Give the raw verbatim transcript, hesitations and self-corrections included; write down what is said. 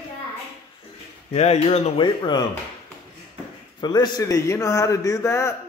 Yeah, you're in the weight room. Felicity, you know how to do that?